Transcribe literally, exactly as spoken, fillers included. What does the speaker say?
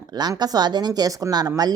లంక స్వాధీనం చేసుకున్నాను. మళ్ళీ.